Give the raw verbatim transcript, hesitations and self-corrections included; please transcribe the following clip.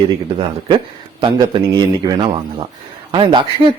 ஏறிக்கிட்டு தான் இருக்கு. தங்கத்தை நீங்கள் என்னைக்கு வேணால் வாங்கலாம். ஆனால் இந்த அக்ஷய